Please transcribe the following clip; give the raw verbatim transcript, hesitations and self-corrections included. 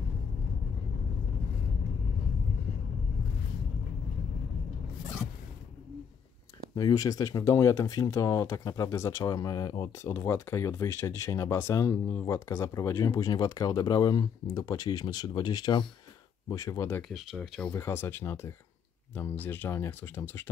No i już jesteśmy w domu. Ja ten film to tak naprawdę zacząłem od, od Władka i od wyjścia dzisiaj na basen. Władka zaprowadziłem, później Władka odebrałem. Dopłaciliśmy trzy dwadzieścia, bo się Władek jeszcze chciał wyhasać na tych tam zjeżdżalniach, coś tam, coś tam.